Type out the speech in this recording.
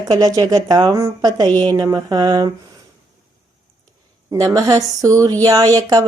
सकलजगतां पतये नमः. नमः सूर्याय.